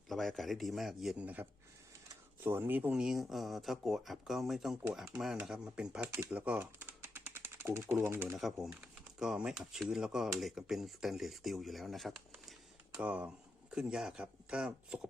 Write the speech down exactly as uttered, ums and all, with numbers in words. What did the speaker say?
ระบายอากาศได้ดีมากเย็นนะครับ ส่วนมีดพวกนี้เอ่อถ้ากลัวอับก็ไม่ต้องกลัวอับมากนะครับ มันเป็นพลาสติกแล้วก็ กลวงๆอยู่นะครับผมก็ไม่อับชื้นแล้วก็เหล็กก็เป็น stainless steel อยู่แล้วนะครับ ก็ขึ้นยากครับ ถ้าสก